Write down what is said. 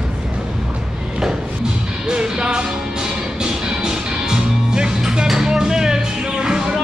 Good, about 6 to 7 more minutes, and then we're moving on.